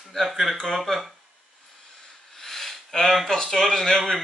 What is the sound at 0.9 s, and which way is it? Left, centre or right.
Speech, centre.